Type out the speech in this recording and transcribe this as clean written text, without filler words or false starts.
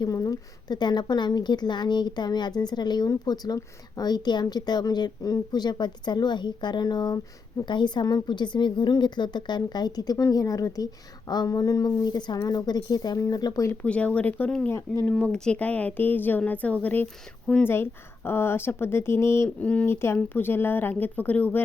म्हणून तर त्यांना पण आम्ही घेतलं आणि इथं आम्ही आजनसराला येऊन पोचलो. इथे आमची तर म्हणजे पूजापाती चालू आहे, कारण काही सामान पूजेचं मी घरून घेतलं होतं, कारण काही तिथे पण घेणार होती. म्हणून मग मी ते सामान वगैरे घेत आहे. म्हटलं पहिली पूजा वगैरे करून घ्या आणि मग जे काय आहे ते जेवणाचं वगैरे होऊन जाईल. अशा पद्धतीने इथे आम्ही पूजेला रांगेत वगैरे उभे.